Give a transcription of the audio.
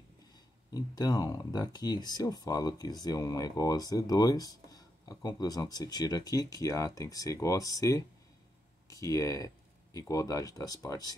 Então, daqui, se eu falo que Z1 é igual a Z2, a conclusão que se tira aqui, que A tem que ser igual a C, que é igualdade das partes.